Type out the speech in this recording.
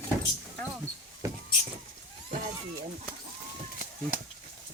เอ้า ว่าสิอัน